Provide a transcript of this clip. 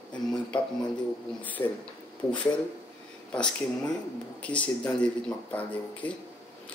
Men mwen pap mande w pou m fè l, pou w fè l, paske mwen bouke se dan le vid m ap pale, ok.